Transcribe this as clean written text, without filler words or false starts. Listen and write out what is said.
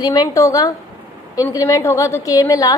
Increment होगा तो के में लास्ट।